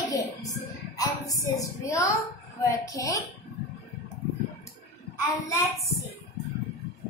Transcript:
Games, and this is real working. And let's see.